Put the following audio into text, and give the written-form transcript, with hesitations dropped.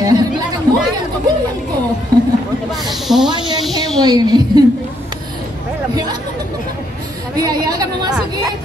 Dari belakang goyang kok, goyang kok. Bawanya yang heboh ini. Iya, ya akan memasuki.